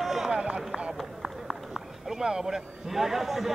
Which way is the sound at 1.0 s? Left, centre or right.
Centre.